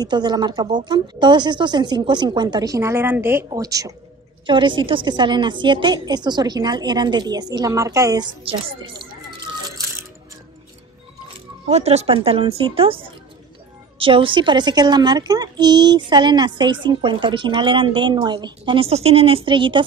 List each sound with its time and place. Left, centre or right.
0.0 s a child's voice: centre
11.6 s a child's voice: right